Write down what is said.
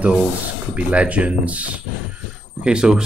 Medals, could be legends. Okay, so